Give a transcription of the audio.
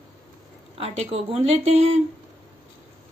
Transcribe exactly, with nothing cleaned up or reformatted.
आटे को गूंद लेते हैं।